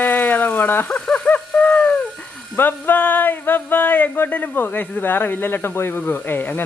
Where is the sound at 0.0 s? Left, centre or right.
Left.